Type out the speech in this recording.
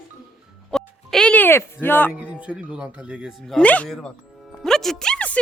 Elif ya Zehra ben gideyim söyleyeyim de o da Antalya'ya gelsin. Ne? Arkada yeri var. Murat, ciddi misin?